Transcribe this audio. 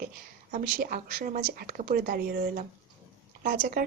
আমি সেই আকর্ষণের মাঝে আটকা পড়ে দাঁড়িয়ে রইলাম। রাজাকার।